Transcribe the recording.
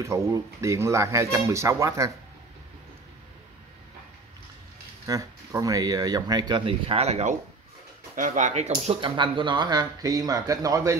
Thụ điện là 216W ha. Con này dòng hai kênh thì khá là gấu. Và cái công suất âm thanh của nó ha, khi mà kết nối với.